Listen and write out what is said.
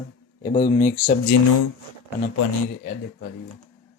એ બધું મિક્સ સબ્જીનું અને પનીર એડ કર્યું.